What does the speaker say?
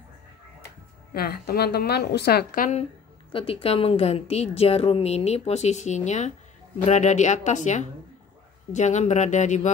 Nah, teman-teman usahakan ketika mengganti jarum ini posisinya berada di atas ya, jangan berada di bawah.